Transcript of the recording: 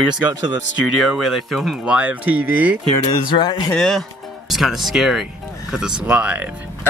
We just got to the studio where they film live TV. Here it is right here. It's kind of scary because it's live.